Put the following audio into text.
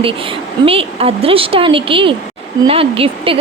మీ అదృష్టానికి నా గిఫ్ట్గా.